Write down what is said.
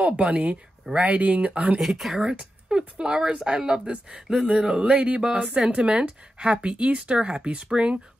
Bunny riding on a carrot with flowers. I love this little ladybug. Sentiment. Happy Easter, happy spring.